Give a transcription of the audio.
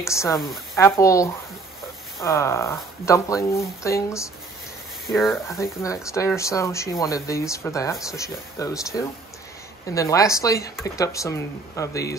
Some apple dumpling things here, I think in the next day or so. She wanted these for that, so she got those two. And then lastly, picked up some of these.